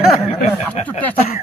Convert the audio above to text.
ಅಷ್ಟು ಟೇಸ್ಟ್.